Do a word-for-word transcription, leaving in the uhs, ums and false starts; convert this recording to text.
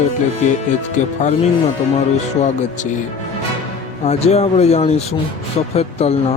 એટલે કે એચકે ફાર્મિંગમાં તમારું સ્વાગત છે. આજે આપણે જાણીશું સફેદ તલના.